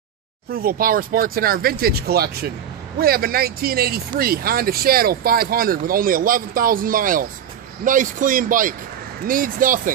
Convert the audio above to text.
Approval Powersports in our vintage collection. We have a 1983 Honda Shadow 500 with only 11,000 miles. Nice clean bike. Needs nothing.